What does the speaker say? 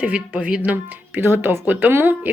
відповідну підготовку. Тому,